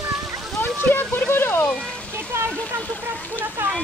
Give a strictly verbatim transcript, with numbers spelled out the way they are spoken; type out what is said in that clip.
Tonči je pod vodou. Čekaj, jdu tam tu pracku natáhnu.